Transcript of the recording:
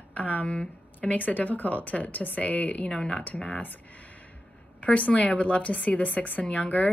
It makes it difficult to say, you know, not to mask. Personally, I would love to see the 6 and younger.